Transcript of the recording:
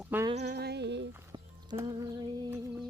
ไม้ เอ้ย